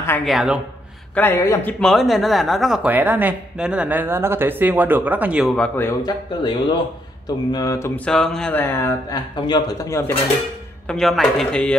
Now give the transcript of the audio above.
Hai gà luôn. Cái này cái dòng chip mới nên nó là nó rất là khỏe đó anh em, nên nó là nó có thể xuyên qua được rất là nhiều vật liệu, chất liệu luôn. Thùng sơn hay là thông nhôm, thử thông nhôm cho anh em đi. Thông nhôm này thì.